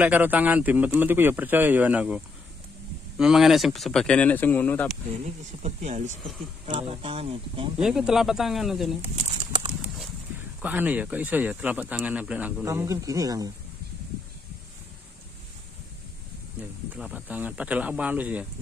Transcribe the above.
Lek karo tangan dimet-met iku ya percaya ya anakku. Memang enek sing sebagian enek sing ngono, tapi Ya, ini seperti halus seperti telapak tangan ya ditempel. Ya itu telapak tangan aja nih. Kok aneh ya, kok iso ya telapak tangan nempel aku ya? Mungkin gini, Kang, ya. Ya, telapak tangan padahal apa halus ya.